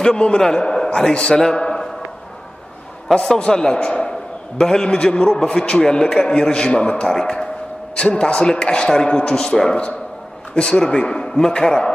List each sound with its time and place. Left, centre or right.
0.0 s a man's voice: left
3.1 s a man's voice: centre
10.5 s speech: left